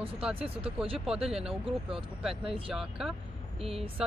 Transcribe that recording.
Konsultacije su takođe podeljene u grupe od po 15 đaka i sad